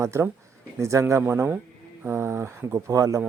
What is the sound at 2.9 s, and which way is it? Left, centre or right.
Speech, right.